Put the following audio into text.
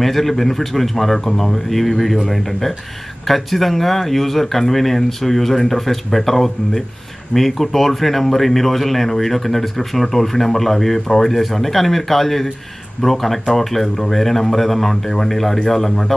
Majorly benefits గురించి మాట్లాడుకుందాం ఈ వీడియోలో. ఏంటంటే ఖచ్చితంగా user convenience, user interface better అవుతుంది. మీకు toll free number ఇన్ని రోజులు నేను వీడియో కింద డిస్క్రిప్షన్లో టోల్ ఫ్రీ నెంబర్లు అవి ప్రొవైడ్ చేసేవాడిని. కానీ మీరు కాల్ చేసి బ్రో కనెక్ట్ అవ్వట్లేదు బ్రో, వేరే నెంబర్ ఏదన్నా ఉంటే ఇవ్వండి ఇలా అడిగేవాళ్ళు అనమాట.